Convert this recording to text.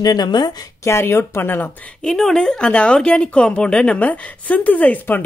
நம்ம carry out பண்ணலாம். இன்னொன்று, அந்த ஆர்கானிக் காம்பவுண்டை நம்ம சிந்தசைஸ் பண்ணுறோம்.